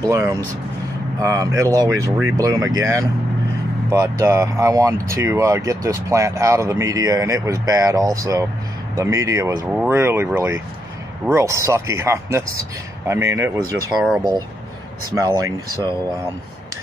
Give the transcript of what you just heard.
Blooms. It'll always rebloom again, but I wanted to get this plant out of the media, and it was bad also. The media was really, really, real sucky on this. I mean, it was just horrible smelling. So